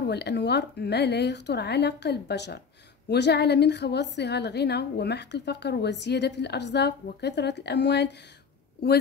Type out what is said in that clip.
والأنوار ما لا يخطر على قلب بشر، وجعل من خواصها الغنى ومحق الفقر والزيادة في الأرزاق وكثرة الأموال.